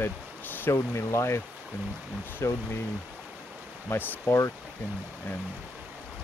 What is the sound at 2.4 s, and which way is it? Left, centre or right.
Speech, left.